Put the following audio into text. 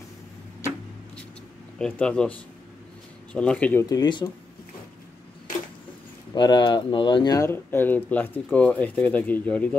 Estas dos son las que yo utilizo para no dañar el plástico este que está aquí. Yo ahorita